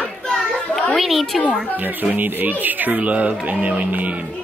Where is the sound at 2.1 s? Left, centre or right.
Right.